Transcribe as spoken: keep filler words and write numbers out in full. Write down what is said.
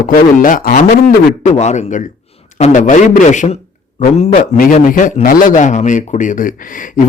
கோவிலில் அமர்ந்து விட்டு வாருங்கள். அந்த வைப்ரேஷன் ரொம்ப மிக மிக நல்லதாக அமையக்கூடியது.